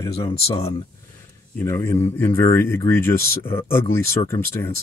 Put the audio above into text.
His own son, you know, in very egregious, ugly circumstances.